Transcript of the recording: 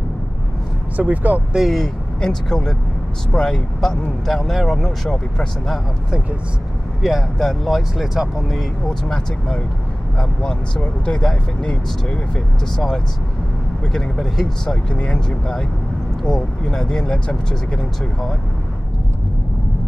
So we've got the intercooler spray button down there. I'm not sure I'll be pressing that. I think it's, yeah, the light's lit up on the automatic mode one, so it will do that if it needs to, if it decides we're getting a bit of heat soak in the engine bay, or, you know, the inlet temperatures are getting too high.